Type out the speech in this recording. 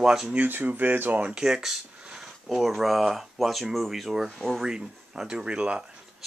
Watching YouTube vids on Kixx, or watching movies, or reading. I do read a lot.